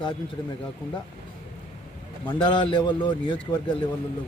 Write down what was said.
స్థాపించడమే కాకుండా మండలాల లెవెల్లో, నియోజకవర్గాల లెవెల్లో.